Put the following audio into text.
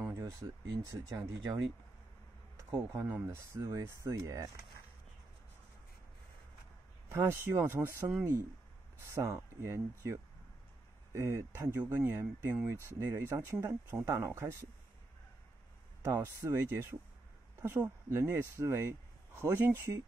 就是因此降低焦虑，拓宽了我们的思维视野。他希望从生理上研究，探究根源，并为此列了一张清单，从大脑开始到思维结束。他说，人类思维核心区。